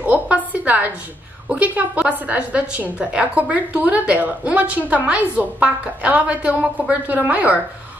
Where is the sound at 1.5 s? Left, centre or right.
Right.